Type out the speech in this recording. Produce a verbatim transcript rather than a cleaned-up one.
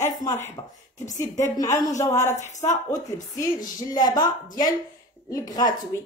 الف مرحبا. تلبسي الذهب مع المجوهرات حفصة وتلبسي الجلابه ديال ال gratuit.